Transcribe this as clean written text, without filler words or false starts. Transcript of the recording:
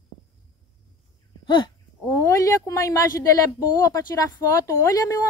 Olha como a imagem dele é boa pra tirar foto. Olha, meu